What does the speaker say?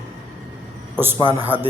Osman Hadi.